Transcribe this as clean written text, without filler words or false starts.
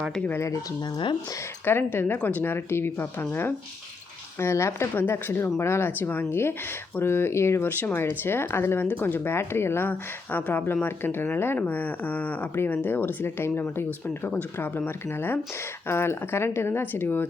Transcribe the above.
பாட்டுக்கு விளையாடிட்டு இருந்தாங்க. கரண்ட் இருந்தால் கொஞ்சம் நேரம் டிவி பார்ப்பாங்க. லேப்டாப் வந்து ஆக்சுவலி ரொம்ப நாள் ஆச்சு வாங்கி, ஒரு 7 வருஷம் ஆயிடுச்சு. அதில் வந்து கொஞ்சம் பேட்ரி எல்லாம் ப்ராப்ளமாக இருக்குன்றனால நம்ம அப்படியே வந்து ஒரு சில டைமில் மட்டும் யூஸ் பண்ணிருக்கோம். கொஞ்சம் ப்ராப்ளமாக இருக்கனால கரண்ட் இருந்தால் சரி.